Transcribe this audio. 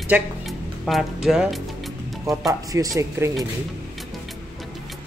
Cek pada kotak fuse sekring ini.